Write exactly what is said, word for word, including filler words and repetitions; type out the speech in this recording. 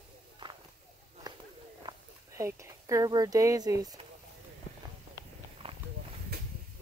Like Gerber daisies.